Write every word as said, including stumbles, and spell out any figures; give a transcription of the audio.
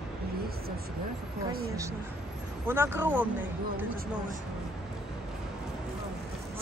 Лестница вообще, да, как классно. Конечно. Он огромный, вот этот Да, очень новый. Большой.